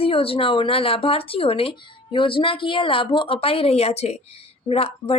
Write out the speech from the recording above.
યોજનાઓના લાભાર્થીઓને યોજનાકીય લાભો અપાઈ રહ્યા છે.